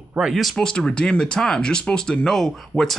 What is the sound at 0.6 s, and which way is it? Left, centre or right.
Speech, centre.